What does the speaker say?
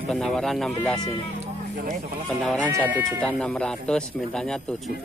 Penawaran 16 ini. Penawaran 1.600.000, mintanya 17.